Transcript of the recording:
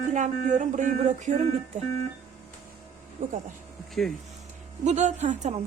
Klempliyorum, burayı bırakıyorum, bitti. Bu kadar. Okey. Bu da ha, tamam.